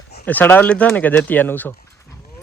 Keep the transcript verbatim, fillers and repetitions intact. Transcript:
એ સડાવ લીધો ને કે જતિયાનું છો?